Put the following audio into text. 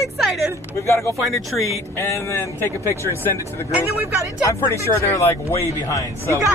Excited. We've got to go find a treat and then take a picture and send it to the group. And then we've got to text. I'm pretty sure they're like way behind. So. You